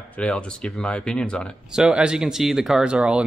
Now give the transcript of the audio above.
Today I'll just give you my opinions on it. So as you can see, the cars are all in